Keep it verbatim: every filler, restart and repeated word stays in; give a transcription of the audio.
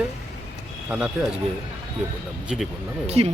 থানাতে আজকে ইয়ে করলাম, জিডি করলাম। কি?